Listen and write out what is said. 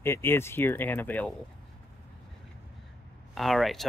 It is here and available. All right, so